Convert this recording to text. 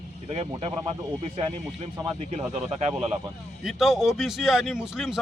इथं काही मोठ्या प्रमाणात ओबीसी आणि मुस्लिम समाज देखील हजर होता, काय बोलाल आपण? इथं ओबीसी आणि मुस्लिम.